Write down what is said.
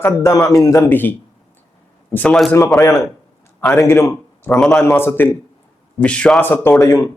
തഖദ്ദമ മിൻ ദംബിഹി. നബി സല്ലല്ലാഹു അലൈഹി വസല്ലം പറയാണ്, ആരെങ്കിലും റമദാൻ മാസത്തിൽ വിശ്വാസത്തോടെയും